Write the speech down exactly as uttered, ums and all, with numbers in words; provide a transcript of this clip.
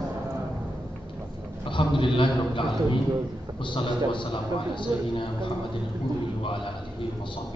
Alhamdulillahirabbil alamin. Wassalatu wassalamu ala sayyidina Muhammadin al-ummi wa ala alihi wa sahbihi.